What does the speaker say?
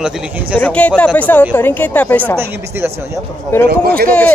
Las diligencias. ¿Pero en qué etapa está, doctor? ¿En qué etapa está? Está en investigación, ya, por favor. Pero ¿cómo usted?